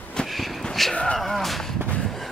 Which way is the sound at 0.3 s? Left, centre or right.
Centre.